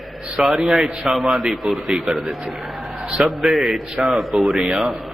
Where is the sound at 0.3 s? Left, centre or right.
Centre.